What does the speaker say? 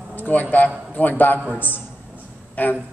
Going backwards. And